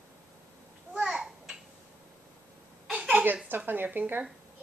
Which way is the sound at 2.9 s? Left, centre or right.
Centre.